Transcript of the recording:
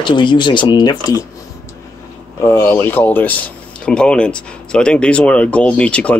Actually using some nifty, what do you call this, components. So I think these were gold Nichicon